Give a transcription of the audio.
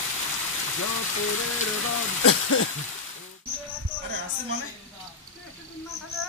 আরে আছে মানে?